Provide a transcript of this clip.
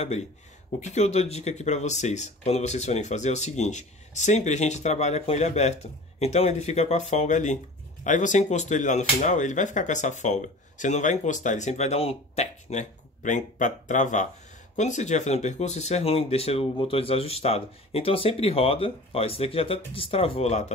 Abrir. O que que eu dou dica aqui para vocês, quando vocês forem fazer, é o seguinte: sempre a gente trabalha com ele aberto, então ele fica com a folga ali. Aí você encostou ele lá no final, ele vai ficar com essa folga. Você não vai encostar, ele sempre vai dar um tec, né, para travar. Quando você estiver fazendo percurso, isso é ruim, deixa o motor desajustado. Então sempre roda, ó, esse daqui já até destravou lá, tá?